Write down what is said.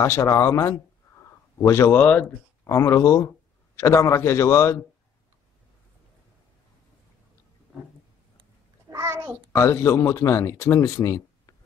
10 عاما، وجواد عمره، إيش قد عمرك يا جواد؟ 8. قالت له أمه 8 سنين.